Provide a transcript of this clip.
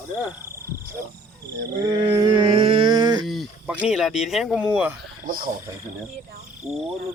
บักนี่แหละดีดแห้งกว่ามัว มันเข่าใส่สุดเนี่ย โอ้ย